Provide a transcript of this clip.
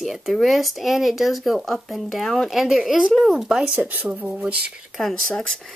At the wrist, and it does go up and down, and there is no bicep swivel, which kind of sucks.